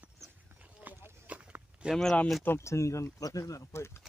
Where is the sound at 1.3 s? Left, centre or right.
Centre.